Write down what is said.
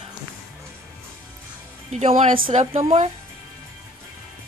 You don't want to sit up no more?